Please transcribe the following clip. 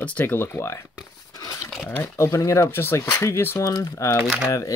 Let's take a look why. Alright, opening it up just like the previous one, we have